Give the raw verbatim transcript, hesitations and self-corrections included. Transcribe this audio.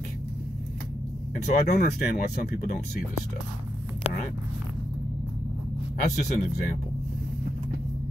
And so I don't understand why some people don't see this stuff. All right? That's just an example.